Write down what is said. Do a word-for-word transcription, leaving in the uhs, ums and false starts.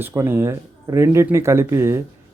తీసుకొని రెండింటిని కలిపి.